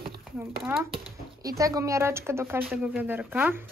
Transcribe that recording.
Dobra. I tego miareczkę do każdego wiaderka.